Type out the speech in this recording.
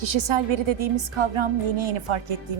Kişisel veri dediğimiz kavram yeni yeni fark ettiğimiz